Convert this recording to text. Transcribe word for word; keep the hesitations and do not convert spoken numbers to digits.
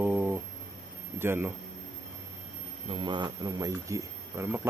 Dyan, no? Ng, ma ng maigi. Para makla.